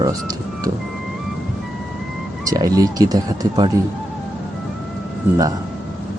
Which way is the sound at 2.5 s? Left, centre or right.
Centre.